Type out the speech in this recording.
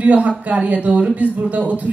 Hakkari'ye doğru. Biz burada oturuyoruz.